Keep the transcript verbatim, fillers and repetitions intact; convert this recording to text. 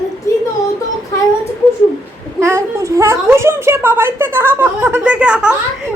কিন্তু ও তো খায় হচ্ছে কুসুম। হ্যাঁ কুসুম, হ্যাঁ কুসুম, সে বাবাই থেকে হাফ, আমার থেকে হাফ।